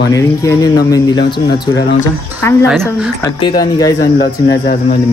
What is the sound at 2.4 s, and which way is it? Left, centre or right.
A woman's voice, centre.